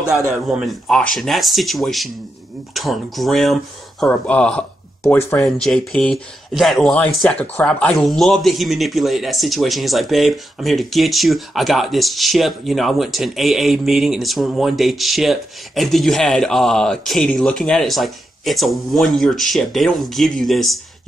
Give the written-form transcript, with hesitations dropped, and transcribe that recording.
That woman, Asha, and that situation turned grim. Her boyfriend, JP, that lying sack of crap. I love that he manipulated that situation. He's like, babe, I'm here to get you. I got this chip. You know, I went to an AA meeting and it's one day chip. And then you had Katie looking at it. It's like, it's a 1-year chip. They don't give you this.